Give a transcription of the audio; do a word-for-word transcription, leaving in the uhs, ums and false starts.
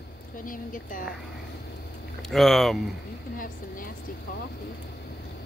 Couldn't even get that. Um. You can have some nasty coffee.